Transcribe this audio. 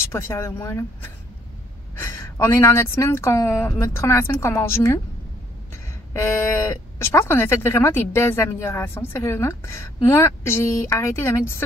Suis pas fière de moi, là. On est dans notre première semaine qu'on mange mieux. Je pense qu'on a fait vraiment des belles améliorations, sérieusement. Moi, j'ai arrêté de mettre du sucre.